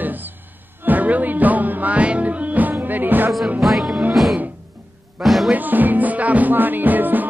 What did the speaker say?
I really don't mind that he doesn't like me, but I wish he'd stop flaunting his